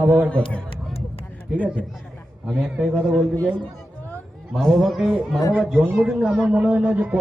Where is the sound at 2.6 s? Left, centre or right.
Centre.